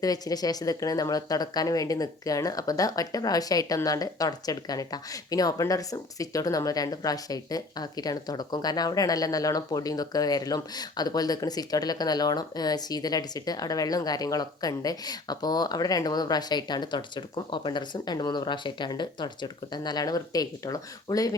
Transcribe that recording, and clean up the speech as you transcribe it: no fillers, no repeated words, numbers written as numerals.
വെച്ചതിന് ശേഷം നിൽക്കണത് നമ്മൾ തുടക്കാൻ വേണ്ടി നിൽക്കുകയാണ്. അപ്പോൾ ഇതാ ഒറ്റ പ്രാവശ്യമായിട്ട് ഒന്നാണ്ട് തുടച്ചെടുക്കുകയാണ് കേട്ടോ. പിന്നെ ഓപ്പൺ ടെറസും സിറ്റൗട്ടും നമ്മൾ രണ്ട് പ്രാവശ്യമായിട്ട് ആക്കിയിട്ടാണ് തുടക്കും. കാരണം അവിടെയാണല്ലോ നല്ലോണം പൊടിയും ഇതൊക്കെ വരലും. അതുപോലെ നിൽക്കുന്ന സിറ്റൗട്ടിലൊക്കെ നല്ലോണം ശീതലടിച്ചിട്ട് അവിടെ വെള്ളവും കാര്യങ്ങളൊക്കെ ഉണ്ട്. അപ്പോൾ അവിടെ 2-3 പ്രാവശ്യമായിട്ടാണ് തുടച്ചെടുക്കും. ഓപ്പൺ ടെറസും 2-3 പ്രാവശ്യമായിട്ടാണ് തുടച്ചെടുക്കും. എന്നാലാണ് വൃത്തിയായി കിട്ടുള്ളൂ. ഉള്ളിൽ.